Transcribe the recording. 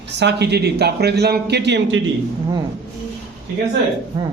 Psaki teddy, তারপরে দিলাম KTM teddy. ঠিক আছে।